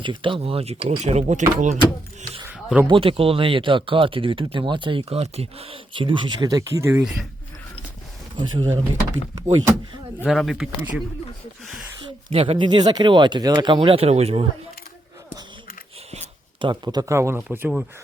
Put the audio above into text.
Там ганчик, коротше, роботи коло неї, так, карти, диви, тут нема цієї карти. Сідушечки такі, дивись. Ось зараз ми під. Ой, зараз ми підключимо. Ні, не закривайте, я акумулятор візьму. Так, по така вона по цьому.